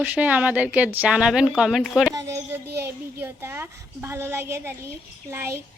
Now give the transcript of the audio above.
অবশ্যই আমাদেরকে জানাবেন কমেন্ট করে। আপনাদের যদি এই ভিডিওটা ভালো লাগে তাহলে লাইক।